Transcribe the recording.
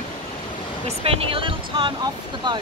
We're spending a little time off the boat.